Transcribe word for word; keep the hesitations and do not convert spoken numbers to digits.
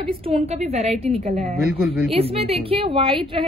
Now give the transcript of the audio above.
अभी स्टोन का भी वैरायटी निकला है। बिल्कुल बिल्कुल। इसमें देखिए व्हाइट।